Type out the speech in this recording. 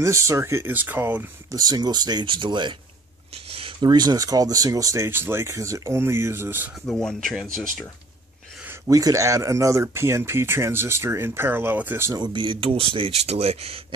This circuit is called the single stage delay. The reason it's called the single stage delay is because it only uses the one transistor. We could add another PNP transistor in parallel with this and it would be a dual stage delay.